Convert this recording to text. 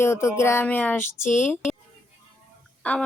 যেহেতু গ্রামে আসছি।